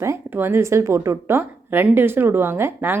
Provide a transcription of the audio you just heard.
இப்போ வந்து விசில் போட்டு விட்டோம். 2 விசில் விடுவாங்க. நாங்கள்.